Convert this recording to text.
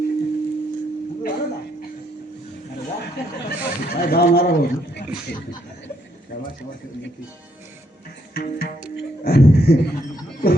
तुझं झालं का? अरे वा. काय गाव मारा भाऊ. शाबास, शाबास.